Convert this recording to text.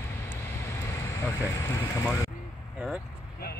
Okay, you can come out of Eric?